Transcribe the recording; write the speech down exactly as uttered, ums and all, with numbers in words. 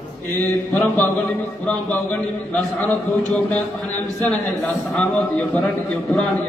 Baran baa uga nimi, Buraan baa uga nimi, Laascaanood baa u joognaa. Waxaan aaminsanahay Laascaanood iyo Baran iyo Buraan iyo.